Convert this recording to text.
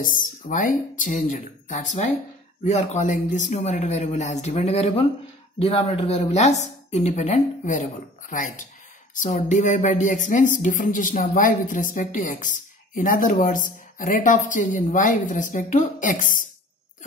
Y changed. That's why we are calling this numerator variable as dependent variable, denominator variable as independent variable, right? So dy by dx means differentiation of y with respect to x. In other words, rate of change in y with respect to x.